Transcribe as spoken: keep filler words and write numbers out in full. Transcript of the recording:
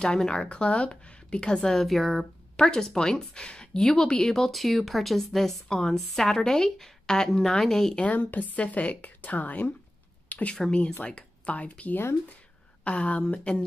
Diamond Art Club because of your purchase points, you will be able to purchase this on Saturday at nine A M Pacific time, which for me is like five P M Um, and